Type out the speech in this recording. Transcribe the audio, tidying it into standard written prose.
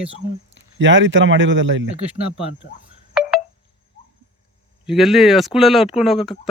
ಯಾರು ಈ ಥರ ಮಾಡಿರೋದೆಲ್ಲ ಇಲ್ಲಿ? ಕೃಷ್ಣಪ್ಪ ಅಂತ. ಈಗ ಎಲ್ಲಿ ಸ್ಕೂಲೆಲ್ಲ ಹೊತ್ಕೊಂಡು ಹೋಗಕ್ಕಾಗ್ತಾ?